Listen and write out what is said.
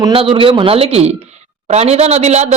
मुन्ना दुर्गे म्हणाले की प्राणहिता नदीला.